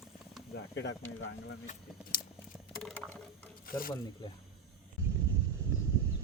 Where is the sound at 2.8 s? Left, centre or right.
Centre.